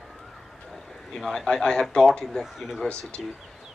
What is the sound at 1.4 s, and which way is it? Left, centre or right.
Speech, left.